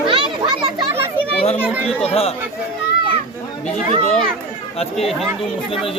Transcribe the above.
প্রধানমন্ত্রী তথা বিজেপি দল আজকে হিন্দু মুসলিমের যে